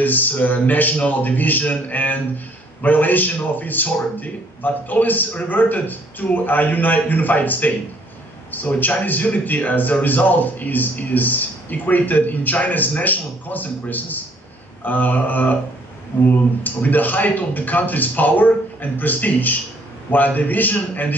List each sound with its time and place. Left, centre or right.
0.0 s a man's voice: left